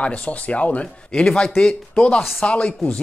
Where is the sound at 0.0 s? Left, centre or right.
Left.